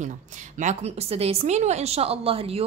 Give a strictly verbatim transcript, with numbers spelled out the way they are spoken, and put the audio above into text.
معكم الأستاذة ياسمين، وإن شاء الله اليوم.